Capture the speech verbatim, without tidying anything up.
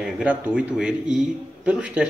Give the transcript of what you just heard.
É gratuito ele e pelos testes.